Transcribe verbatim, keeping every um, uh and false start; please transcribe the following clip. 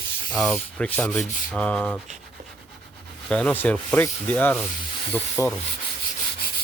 Uh, Prix and uh, kay ano, Sir Frick D R, Doctor.